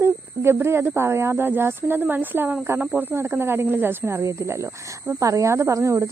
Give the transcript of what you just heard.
ഗബ്രി അത് പറയാതെ ജാസ്മിൻ അത് മനസ്സിലാവാം, കാരണം പുറത്ത് നടക്കുന്ന കാര്യങ്ങൾ ജാസ്മിൻ അറിയത്തില്ലല്ലോ. അപ്പോൾ പറയാതെ പറഞ്ഞു കൊടുത്തു.